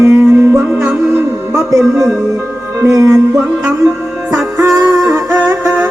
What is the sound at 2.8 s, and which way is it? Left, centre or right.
Music, right.